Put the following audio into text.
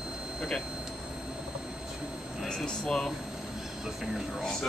Okay. Nice and slow. The fingers are off.